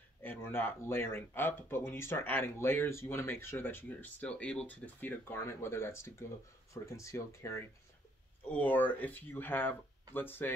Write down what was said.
and we're not layering up. But when you start adding layers, you want to make sure that you're still able to defeat a garment, whether that's to go for a concealed carry, or if you have, let's say,